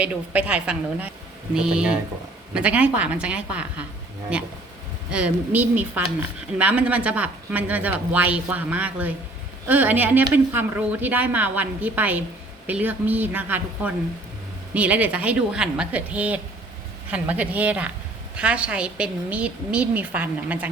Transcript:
ไปดูไปถ่ายฝั่งนู้นให้ ก็จะง่ายกว่า มันจะง่ายกว่า มันจะง่ายกว่าค่ะ เนี่ย ง่ายกว่า เออมีดมีฟันอ่ะเห็นไหมมันจะแบบไวกว่ามากเลย เออ อันเนี้ยเป็นความรู้ที่ได้มาวันที่ไปเลือกมีดนะคะ ทุกคน นี่แล้วเดี๋ยวจะให้ดูหั่นมะเขือเทศ หั่นมะเขือเทศอ่ะ ถ้าใช้เป็นมีดมีฟันอ่ะมันจะ